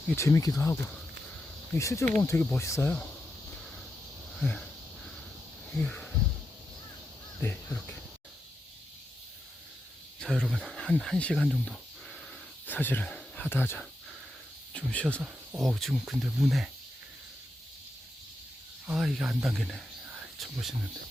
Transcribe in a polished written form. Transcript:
이게 재밌기도 하고, 이게 실제로 보면 되게 멋있어요. 네. 네, 이렇게. 자, 여러분, 한 1시간 정도 사실은 하다 하자. 좀 쉬어서, 지금 근데 문에, 아, 이게 안 당기네. 아, 참 멋있는데.